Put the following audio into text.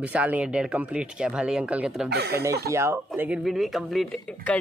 विशाल ने ये dare complete किया, भले अंकल की तरफ देखकर नहीं किया हो, लेकिन फिर भी कंप्लीट कर।